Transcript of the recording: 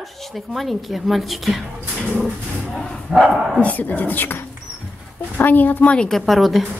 Крошечных маленькие мальчики. Иди сюда, деточка. Они от маленькой породы.